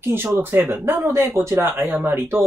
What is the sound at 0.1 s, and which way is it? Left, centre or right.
Speech, right.